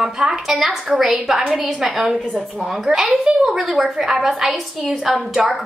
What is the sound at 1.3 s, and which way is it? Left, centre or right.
Speech, right.